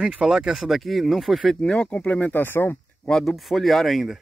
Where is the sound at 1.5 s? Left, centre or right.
Centre; by 2.7 s left.